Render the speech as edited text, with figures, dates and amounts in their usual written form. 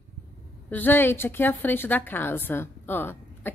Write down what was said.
Gente, aqui é a frente da casa, ó.